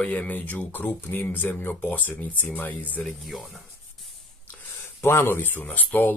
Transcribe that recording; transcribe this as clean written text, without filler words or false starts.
Je među krupnim zemljoposednicima iz regiona. Planovi su na stolu.